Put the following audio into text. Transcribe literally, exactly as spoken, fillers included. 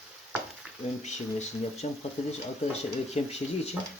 Ön pişirmesini yapacağım. Patates arkadaşlar erken pişeceği için.